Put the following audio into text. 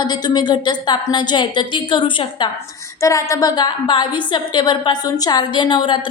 तुम्ही घटस्थापना जी आहे तर ती करू शकता. तर आता बघा, 22 सप्टेंबरपासून शारदीय नवरात्र.